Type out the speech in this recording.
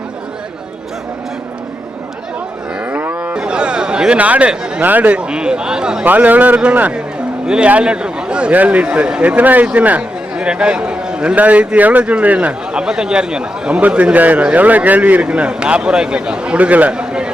இது நாடு. நாடு. பால் எவ்வளோ இருக்குண்ணா? இதுல 7 லிட்டர் இருக்கும். 7 லிட்ரு. எத்தனை ஆயிடுச்சுண்ணா? இது ரெண்டாயிரத்து. ரெண்டாயிரத்தி. எவ்வளோ சொல்றீங்கண்ணா? 55,000 சொன்னேன். 55,000. எவ்வளோ கேள்வி இருக்குண்ணா? 40 ரூபாய்க்கு கேட்காங்க. கொடுக்கல.